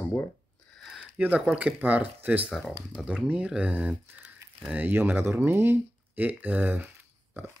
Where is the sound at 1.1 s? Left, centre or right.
Right.